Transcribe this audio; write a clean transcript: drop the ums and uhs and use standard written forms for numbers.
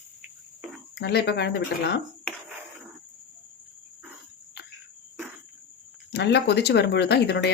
நல்லா இப்போ கலந்து விட்டுடலாம். நல்லா கொதிச்சு வரும்பொழுது தான் இதனுடைய